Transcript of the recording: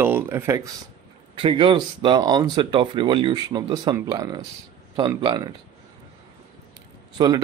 Effects triggers the onset of revolution of the sun planet. So let